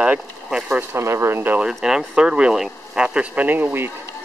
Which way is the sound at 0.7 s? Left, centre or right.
Right.